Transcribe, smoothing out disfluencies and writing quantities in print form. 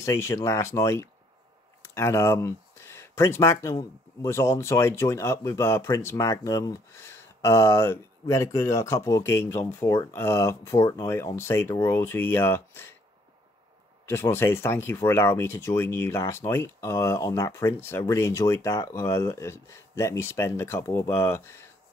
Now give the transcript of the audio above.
PlayStation last night, and Prince Magnum was on, so I joined up with Prince Magnum. We had a good couple of games on Fortnite on Save the World. We just want to say thank you for allowing me to join you last night on that, Prince. I really enjoyed that. Let me spend a couple of